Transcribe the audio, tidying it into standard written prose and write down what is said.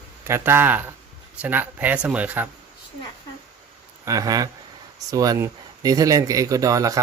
กาตาร์ชนะแพ้เสมอครับ ชนะครับ อ่าฮะ ส่วนเนเธอร์แลนด์กับเอกวาดอร์ล่ะครับ